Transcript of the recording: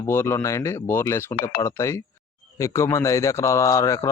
బోర్లు ఉన్నాయండి. బోర్లు వేసుకుంటే పడతాయి. ఎక్కువ మంది 5 ఎకరాలు, 6 ఎకరాలు.